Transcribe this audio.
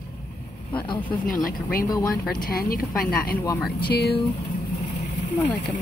What else is new? Like a rainbow one for 10. You can find that in Walmart too. More like a